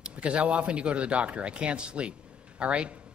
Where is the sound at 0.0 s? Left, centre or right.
Right.